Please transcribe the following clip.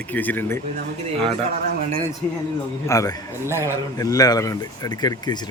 അടുക്കി വെച്ചിട്ടുണ്ട്. നമുക്കിത് ഏത് കളറാണ് വേണ്ടതെന്ന് വെച്ച് കഴിഞ്ഞാൽ നോക്കിയിട്ട് അതെ. എല്ലാ കളറും ഉണ്ട്. എല്ലാ കളറും ഉണ്ട്, അടുക്കി അടുക്കി വെച്ചിട്ടുണ്ട്.